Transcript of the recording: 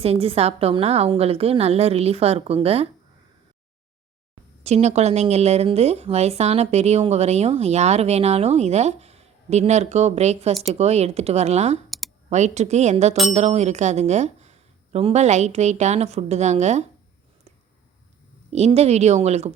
செஞ்சு சாப்பிட்டோம்னா அவங்களுக்கு நல்ல ரிலீஃபாக இருக்குங்க. சின்ன குழந்தைங்கள்லேருந்து வயசான பெரியவங்க வரையும் யார் வேணாலும் இதை டின்னருக்கோ பிரேக்ஃபாஸ்ட்டுக்கோ எடுத்துகிட்டு வரலாம். வயிற்றுக்கு எந்த தொந்தரவும் இருக்காதுங்க. ரொம்ப லைட் வெயிட்டான ஃபுட்டு தாங்க. இந்த வீடியோ உங்களுக்கு.